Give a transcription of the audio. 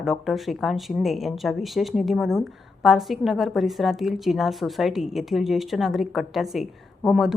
Doctor Shrikant Shinde यांच्या विशेष निधीमधून पारसिक नगर परिसरातील चिनार सोसायटी येथील ज्येष्ठ नागरिक कट्ट्याचे व मधु.